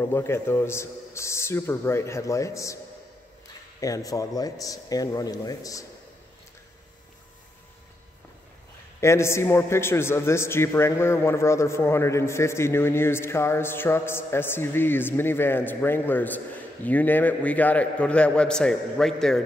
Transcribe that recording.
Look at those super bright headlights and fog lights and running lights. And to see more pictures of this Jeep Wrangler, one of our other 450 new and used cars, trucks, SUVs, minivans, Wranglers, you name it, we got it. Go to that website right there,